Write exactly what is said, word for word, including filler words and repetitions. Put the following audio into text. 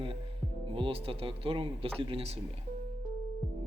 Було стати актором дослідження себе.